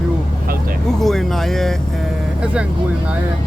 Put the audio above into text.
မျိုး ဟုတ်တယ် ဥကိုဝင်ငါရဲ့အဲ SN ကိုဝင်ငါရဲ့။